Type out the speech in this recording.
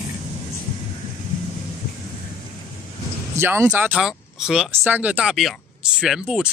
羊杂汤和3个大饼全部吃。